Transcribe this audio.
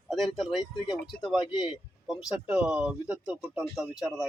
ಅದೇ ರೀತಿ ರೈತರಿಗೆ ಉಚಿತವಾಗಿ ಪಂಪ್ಸೆಟ್ ವಿದ್ಯುತ್ ಕೊಟ್ಟಂಥ ವಿಚಾರದ.